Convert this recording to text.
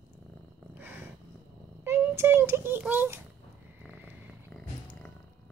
Are you trying to eat me?